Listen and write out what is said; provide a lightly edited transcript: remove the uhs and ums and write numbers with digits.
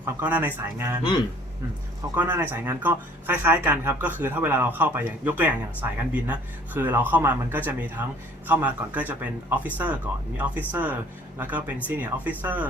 ความก้าวหน้าในสายงาน อืม ความก้าวหน้าในสายงานก็คล้ายๆกันครับ ก็คือถ้าเวลาเราเข้าไปอย่างยกตัวอย่างอย่างสายการบินนะ คือเราเข้ามามันก็จะมีทั้งเข้ามาก่อนก็จะเป็น officer ก่อนมี officer แล้วก็เป็น senior officer.